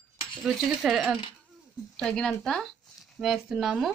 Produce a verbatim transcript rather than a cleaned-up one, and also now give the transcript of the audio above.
రుచికి తగినంత వేస్తున్నాము.